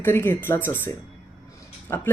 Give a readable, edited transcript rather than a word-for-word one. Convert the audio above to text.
तरी घेतलाच असेल. आपल्या.